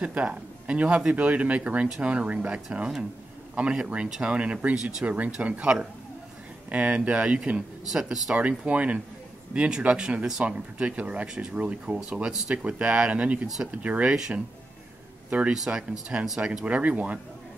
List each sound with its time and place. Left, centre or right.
0.0 s speech: right
8.3 s speech: right
15.2 s speech: right
15.5 s speech: centre